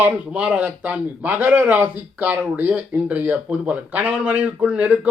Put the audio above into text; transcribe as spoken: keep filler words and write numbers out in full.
சுமாராகத்தான் இருக்கும். மகர ராசிக்காரருடைய இன்றைய பொது பலன். கணவன் மனைவிக்குள் நெருக்கம்.